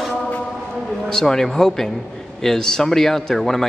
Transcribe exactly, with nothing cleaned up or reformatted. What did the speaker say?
So what I'm hoping is somebody out there, one of my